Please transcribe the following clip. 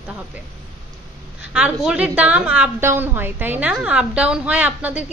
হবে। আর গোল্ডের দাম আপ ডাউন হয়, তাই না? আপ ডাউন হয় আপনাদের।